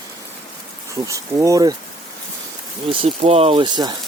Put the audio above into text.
Щоб спори висипалися.